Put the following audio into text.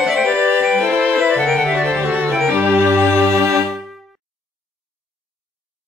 (no speech)